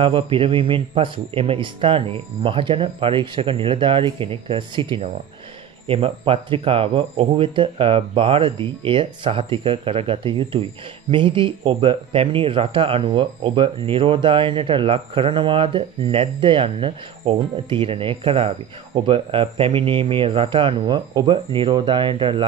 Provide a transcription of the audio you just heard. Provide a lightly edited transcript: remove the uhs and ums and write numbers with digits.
පිරවීමෙන් පසු එම ස්ථානයේ මහජන පරීක්ෂක නිලධාරී කෙනෙක් සිටිනවා. එම පත්‍රිකාව ඔහු වෙත භාර දී එය සහතික කරගත යුතුයි. මෙහිදී ඔබ පැමිණි රට අනුව ඔබ නිරෝධායනයට ලක් කරනවාද නැද්ද යන්න ඔවුන් තීරණය කරාවි. ඔබ පැමිණීමේ රට අනුව ඔබ නිරෝධායනයට.